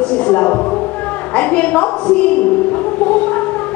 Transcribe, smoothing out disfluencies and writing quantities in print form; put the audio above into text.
Is love. And we have not seen.